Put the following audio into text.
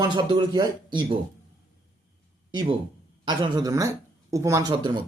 শব্দগুলো কি হয়? ইবো, ইবো আচরণ শব্দ মানে উপমান শব্দের মধ্যে।